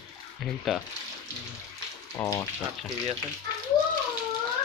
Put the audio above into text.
একটা। ও আচ্ছা আচ্ছা। কেজি আছে।